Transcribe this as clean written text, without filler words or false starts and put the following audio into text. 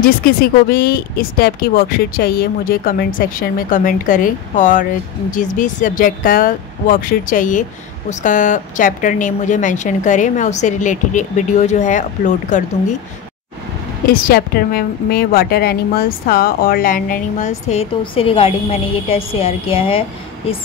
जिस किसी को भी इस टाइप की वर्कशीट चाहिए मुझे कमेंट सेक्शन में कमेंट करें, और जिस भी सब्जेक्ट का वर्कशीट चाहिए उसका चैप्टर नेम मुझे मेंशन करें, मैं उससे रिलेटेड वीडियो जो है अपलोड कर दूँगी। इस चैप्टर में वाटर एनिमल्स था और लैंड एनिमल्स थे, तो उससे रिगार्डिंग मैंने ये टेस्ट शेयर किया है। इस।